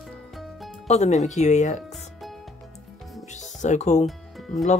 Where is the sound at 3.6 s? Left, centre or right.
Left.